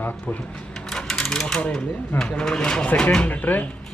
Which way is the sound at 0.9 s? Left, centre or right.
Centre.